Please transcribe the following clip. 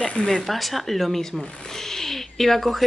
Me pasa lo mismo. Iba a coger